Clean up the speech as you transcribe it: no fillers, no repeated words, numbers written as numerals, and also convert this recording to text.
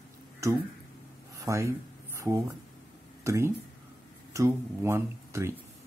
2 5 4 3 2 1 3.